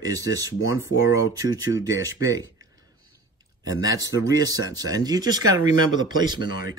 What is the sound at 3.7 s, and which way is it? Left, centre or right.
Speech, centre.